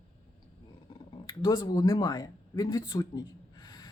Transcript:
Дозволу немає, він відсутній.